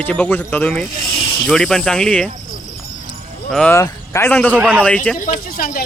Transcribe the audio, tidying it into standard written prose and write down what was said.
हिचे बघू शकता तुम्ही, जोडी पण चांगली आहे. काय सांगता सोपान दादा हिचे? 35 सांगताय.